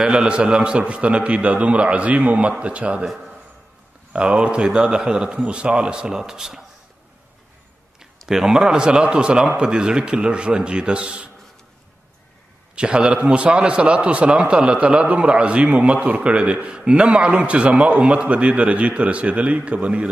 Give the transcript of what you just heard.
علیه السلام سره پوښتنه کوي، دا دومره عظیم امت د چا دی؟ هغه ورته دا د حضرت موسی علیه السلام. پیغمبر علیه الصلاة والسلام په دې زړه کې لږ رنجیده سو چې حضرت موسی علیه الصلاة والسلام ته الله تعالی دومره عظیم امت ورکړی دی، نه معلوم چې زما امت په دې درجې ته رسېدلی که به نه.